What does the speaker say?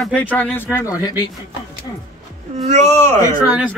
Patreon, Instagram, don't hit me. Roar. Patreon, Instagram.